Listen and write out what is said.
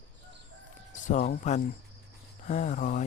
2500